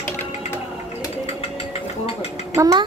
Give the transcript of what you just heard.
मम्मा.